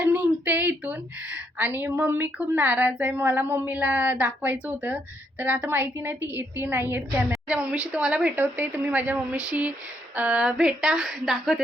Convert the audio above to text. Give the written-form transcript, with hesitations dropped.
निघते इथून आणि मम्मी खूप नाराज आहे. मला मम्मीला दाखवायचं होतं, तर आता माहिती नाही ती येते नाही येत. कॅमेरा माझ्या मम्मीशी तुम्हाला भेटवते. तुम्ही माझ्या मम्मीशी भेटा, दाखवते.